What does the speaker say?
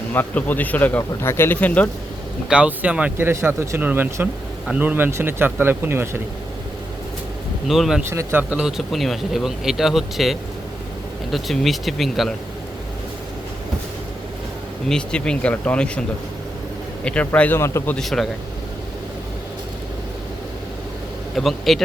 মাত্র 2500 টাকা offer. Dhaka elephant road, Gausia মার্কেটের সাথে হচ্ছে নূর ম্যানশন, আর নূর ম্যানশনের চারতলায় পূর্ণিমা শাড়ি। নূর ম্যানশনের চারতলা হচ্ছে পূর্ণিমা শাড়ি। এবং এটা হচ্ছে মিষ্টি পিঙ্ক কালার, মিষ্টি পিঙ্ক কালারটা অনেক সুন্দর। এটার প্রাইসও মাত্র 2500 টাকায়। এবং এটা